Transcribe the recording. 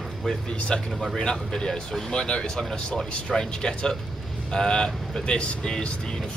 With the second of my reenactment videos. So you might notice I'm in a slightly strange get-up, but this is the uniform.